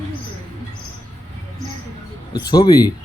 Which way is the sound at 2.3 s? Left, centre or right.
Centre.